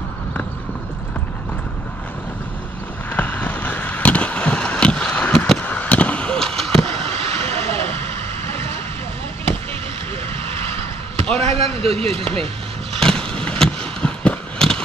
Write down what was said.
Oh, no, it has nothing to do with you, it's just me.